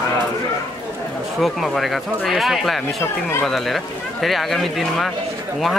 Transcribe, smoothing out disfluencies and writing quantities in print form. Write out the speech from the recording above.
शोकमा परेका छौँ र यो शोकलाई हामी शक्तिमा बदलेर फेरि आगामी दिनमा उहाँ।